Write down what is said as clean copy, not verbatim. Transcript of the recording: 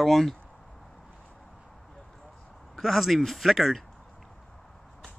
One. Because that hasn't even flickered.